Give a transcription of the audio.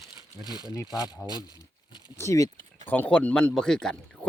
อันนี้ปลาเผา ชีวิตของคนมันบ่คือกัน